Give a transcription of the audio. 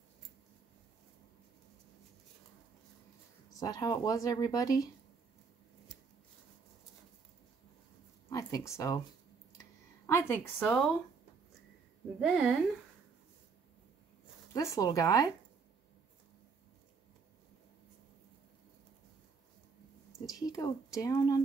Is that how it was, everybody? I think so. I think so. Then this little guy, did he go down?